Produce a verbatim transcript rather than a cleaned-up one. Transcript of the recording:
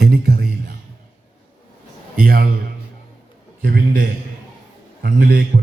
എനിക്കറിയില്ല. ഇയാൾ കെവിന്റെ കണ്ണിലേക്ക്.